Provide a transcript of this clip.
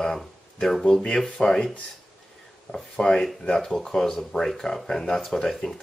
There will be a fight that will cause a breakup, and that's what I think.